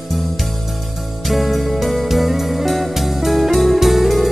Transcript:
(no speech)